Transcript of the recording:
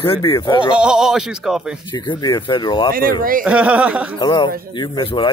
Could be a federal. Oh, she's coughing. She could be a federal operative. I know, right? Hello, you missed what I.